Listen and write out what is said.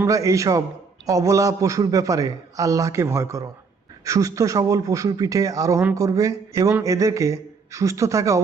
তোমরা এইসব অবলা পশুর ব্যাপারে আল্লাহকে ভয় করো। সুস্থ সবল পশুর পিঠে আরোহণ করবে এবং এদেরকে সুস্থ থাকা।